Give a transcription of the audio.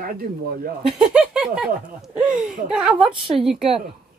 的模样。干啥没吃一个？